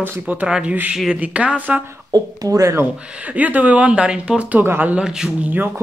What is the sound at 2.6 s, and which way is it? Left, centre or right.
Speech, right.